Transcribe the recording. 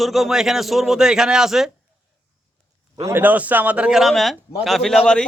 এখানে চোর বোধ এখানে আছে। এটা হচ্ছে আমাদের গ্রামে কাফিলা বাড়ি।